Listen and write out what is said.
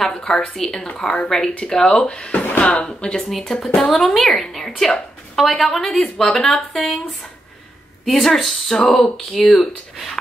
Have the car seat in the car ready to go. We just need to put that little mirror in there too. Oh, I got one of these WubbaNub things. These are so cute.